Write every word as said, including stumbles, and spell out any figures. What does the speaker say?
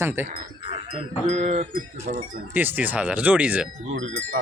सांगताय? त्यांचे तीस तीस हजार. तीस तीस हजार जोडीचं. जोडीचे.